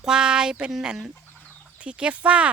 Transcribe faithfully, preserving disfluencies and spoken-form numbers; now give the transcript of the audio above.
ควายเป็นอัน ที่เก็บฟาง